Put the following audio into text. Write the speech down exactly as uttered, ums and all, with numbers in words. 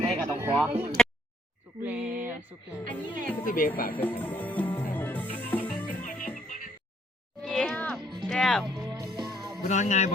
ไม่ก็ต้องขอ สุกแล้วสุกแล้ว อันนี้แรง ที่เบปากเป็น แซ่บ นอนไง